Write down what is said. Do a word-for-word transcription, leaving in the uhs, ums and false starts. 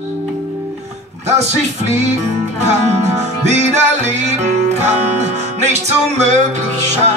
Dass ich fliegen kann, wieder leben kann, nicht so möglich scheint.